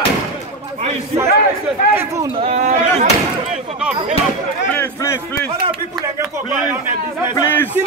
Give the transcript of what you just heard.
Please, please, please. Please, please.